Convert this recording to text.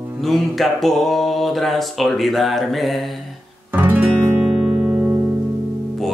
Nunca podrás olvidarme.